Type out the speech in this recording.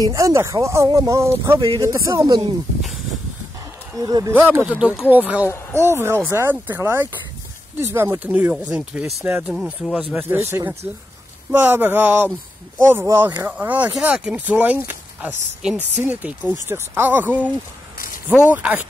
En dat gaan we allemaal proberen te filmen. Wij moeten ook overal, overal zijn tegelijk. Dus wij moeten nu ons in twee snijden, zoals wij dat zeggen. Maar we gaan overal geraken, zolang als Infinity Coasters Argo voor 8.